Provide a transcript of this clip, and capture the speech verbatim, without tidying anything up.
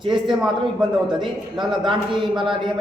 చేస్తే మాత్రం ఇబ్బంది అవుతుంది. మళ్ళీ దానికి మళ్ళీ.